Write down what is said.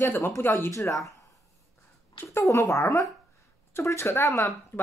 怎么步调一致啊？这不逗我们玩吗？这不是扯淡吗？对吧？